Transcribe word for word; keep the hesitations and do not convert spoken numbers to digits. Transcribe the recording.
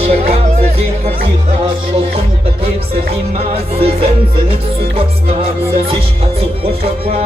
Хабзэ зехьэр зи гъащӏэ, щӏым къытепсэ зи мазэ, зэнзэныпсу ткӏуэпс къабзэ, зи щхьэцыгъуэ.